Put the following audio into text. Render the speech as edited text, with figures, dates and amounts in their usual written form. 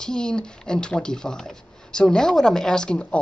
15 and 25. So now what I'm asking